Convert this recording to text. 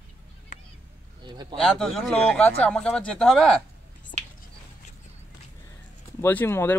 এতজন লোক আছে, আমাকে আবার যেতে হবে। বলছি মদের।